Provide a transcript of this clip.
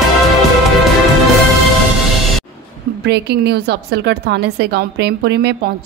Breaking news, Afzalgarh थाने से गांव प्रेमपुरी में पहुंचे।